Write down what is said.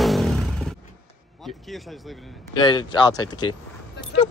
Want the key or should I just leave it in it? Yeah, I'll take the key.